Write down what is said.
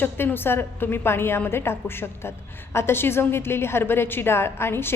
आवश्यकतेनुसार तुम्ही पाणी यामध्ये टाकू शकतात. आता शिजवून घेतलेली हरभऱ्याची डाळ आणि